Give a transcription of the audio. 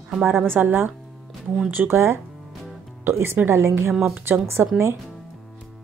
हमारा मसाला भून चुका है, तो इसमें डालेंगे हम अब चंक्स अपने।